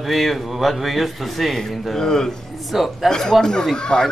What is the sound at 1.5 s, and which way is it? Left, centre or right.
Speech, centre.